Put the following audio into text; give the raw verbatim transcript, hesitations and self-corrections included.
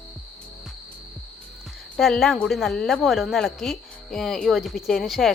ഇതെല്ലാം കൂടി നല്ലപോലെ ഒന്ന് ഇളക്കി യോജിപ്പിച്ചതിന് ശേഷം.